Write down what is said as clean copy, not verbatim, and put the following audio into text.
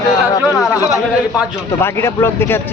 তো বাকিটা ব্লগ দেখাচ্ছি।